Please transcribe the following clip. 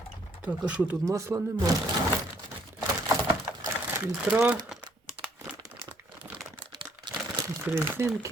Так, а що тут, масла нема? Фільтра. Якісь резинки.